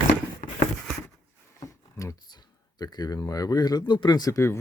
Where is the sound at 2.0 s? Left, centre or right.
Left.